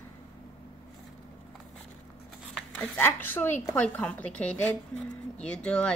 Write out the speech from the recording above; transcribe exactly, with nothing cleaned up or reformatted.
It's actually quite complicated. You do like